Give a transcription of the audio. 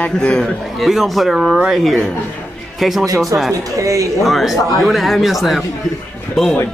Active. We gonna put it right here. Kason, what's your snap? All right, you wanna add me on Snap? Boom.